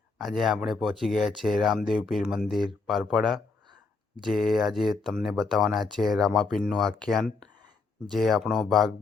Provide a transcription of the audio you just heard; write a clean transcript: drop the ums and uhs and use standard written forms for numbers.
આજે આપણે પહોંચી ગયા છે રામદેવ પીર મંદિર પારપડા, જે આજે તમને બતાવવાના છે રામાપીરનું આખ્યાન, જે આપણો ભાગ.